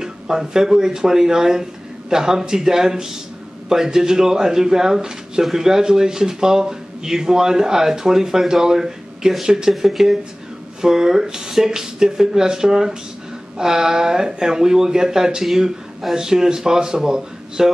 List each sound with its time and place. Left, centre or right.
0.0 s speech: centre
9.8 s speech: centre